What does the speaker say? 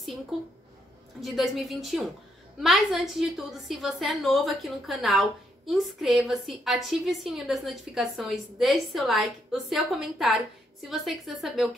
5 de 2021. Mas antes de tudo, se você é novo aqui no canal, inscreva-se, ative o sininho das notificações, deixe seu like, o seu comentário. Se você quiser saber o que